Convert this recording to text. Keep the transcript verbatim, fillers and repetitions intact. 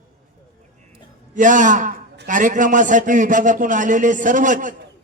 या कार्यक्रमासाठी विभागातून आलेले सर्वच.